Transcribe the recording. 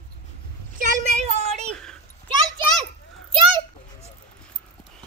चल मेरी होड़ी, चल चल चल।